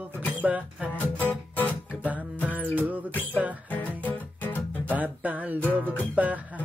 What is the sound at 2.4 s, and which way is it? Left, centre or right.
Music, right.